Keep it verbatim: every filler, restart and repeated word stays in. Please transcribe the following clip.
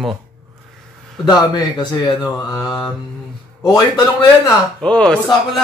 Mo? Madami kasi ano, um... Okay yung tanong na yan ah. Oo. Usapan.